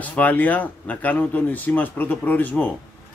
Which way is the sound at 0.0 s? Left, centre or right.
Centre.